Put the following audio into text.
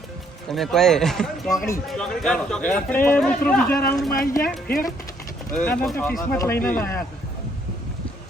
તમે કોઈ ચોકડી. આપણે મિત્રો બીજા રાઉન્ડમાં આવી ગયા ફેર. આના તો કિસ્મત લઈને જ આવ્યા છે.